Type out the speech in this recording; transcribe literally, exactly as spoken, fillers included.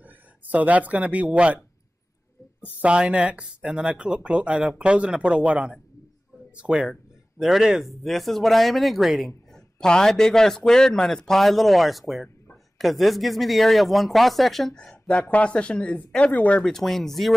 So that's gonna be what? Sine x, and then I, cl-, clo-, I close it and I put a what on it? Squared. There it is. This is what I am integrating. Pi big R squared minus pi little r squared. 'Cause this gives me the area of one cross-section. That cross-section is everywhere between zero.